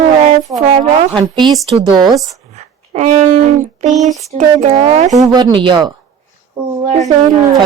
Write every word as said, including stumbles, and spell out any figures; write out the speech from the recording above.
Were far off. And peace to those and peace to those who were near. Who were near.